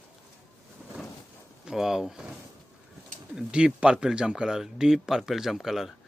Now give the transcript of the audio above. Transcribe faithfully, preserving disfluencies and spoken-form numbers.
Wow, deep purple jam colour, deep purple jam colour.